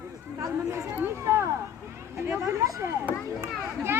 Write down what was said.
Nita.